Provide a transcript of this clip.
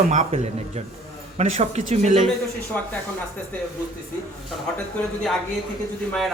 মা পেলেন একজন, মানে সবকিছু মিলে। তো সেই সোহাগটা এখন আস্তে আস্তে বুঝতেছি, কারণ হঠাৎ করে যদি আগে থেকে যদি মায়ের।